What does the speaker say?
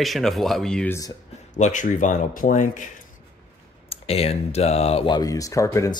Of why we use luxury vinyl plank and why we use carpet and